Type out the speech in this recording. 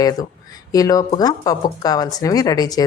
లేదు. ఈ లోపుగా పప్పుకు కావాల్సినవి రెడీ.